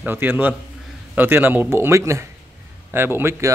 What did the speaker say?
Đầu tiên luôn. Đầu tiên là một bộ mic này. Đây, bộ mic.